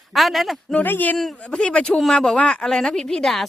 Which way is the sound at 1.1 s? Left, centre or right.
Centre.